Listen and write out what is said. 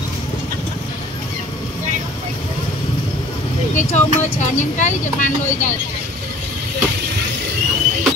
គេចូលមើលច្រើនជាងទៅយើងបានលុយទៅ។